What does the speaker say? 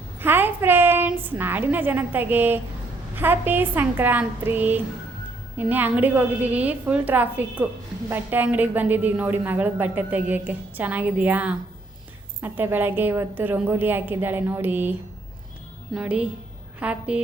Hi friends, ನಾಡಿನ ಜನತೆಗೆ happy Sankranti. ನಿನ್ನೆ ಅಂಗಡಿಗೆ ಹೋಗಿದ್ದೀವಿ, ಫುಲ್ ಟ್ರಾಫಿಕ್ಕು. ಬಟ್ಟೆ ಅಂಗಡಿಗೆ ಬಂದಿದ್ದೀವಿ ನೋಡಿ, ಮಗಳಿಗೆ ಬಟ್ಟೆ ತೆಗಿಯೋಕ್ಕೆ. ಚೆನ್ನಾಗಿದೆಯಾ? ಮತ್ತು ಬೆಳಗ್ಗೆ ಇವತ್ತು ರಂಗೋಲಿ ಹಾಕಿದ್ದಾಳೆ ನೋಡಿ ನೋಡಿ. ಹ್ಯಾಪಿ.